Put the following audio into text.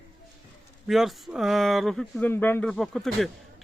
Viewers, Rafiq pigeon ব্র্যান্ডের পক্ষ থেকে।